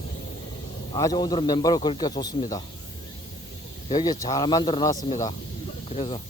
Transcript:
아주 오늘은 맨발로 걷기가 좋습니다. 여기 잘 만들어 놨습니다. 그래서.